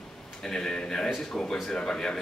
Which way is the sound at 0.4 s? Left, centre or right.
Centre.